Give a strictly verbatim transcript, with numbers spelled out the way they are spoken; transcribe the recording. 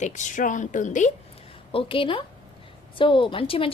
Extra ఉంటుంది, ఓకేనా? So మంచి మంచి.